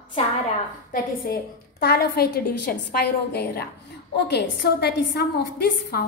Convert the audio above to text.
Chara, that is a thallophyte division, Spirogyra. Okay, so that is some of this.